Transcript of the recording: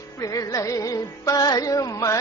பிழைப்பையும்.